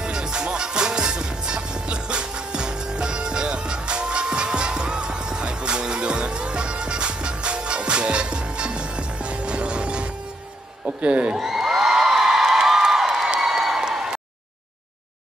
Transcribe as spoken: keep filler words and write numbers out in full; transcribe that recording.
Yeah. 다 이뻐 보이는데 오늘. 오케이. 오케이.